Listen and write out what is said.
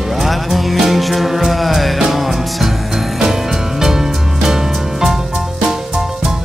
Arrival means you're right on time.